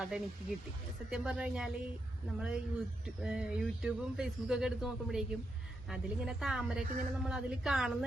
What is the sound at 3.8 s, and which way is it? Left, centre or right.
A woman's voice, centre.